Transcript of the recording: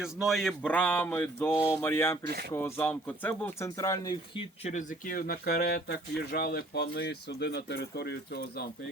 В'їзної брами до Маріямпільського замку. Це був центральний вхід, через який на каретах в'їжджали пани сюди на територію цього замку.